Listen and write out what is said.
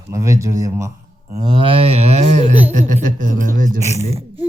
నవ్వే చూడు అమ్మ, రవే చూడండి.